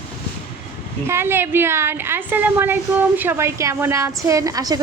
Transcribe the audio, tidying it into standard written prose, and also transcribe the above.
Hello everyone, আসসালামু আলাইকুম। সবাই কেমন আছেন? আশা